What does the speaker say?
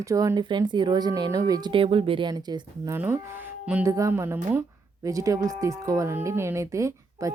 చూడండి ఫ్రెండ్స్, ఈరోజు నేను వెజిటేబుల్ బిర్యానీ చేస్తున్నాను. ముందుగా మనము వెజిటేబుల్స్ తీసుకోవాలండి. నేనైతే.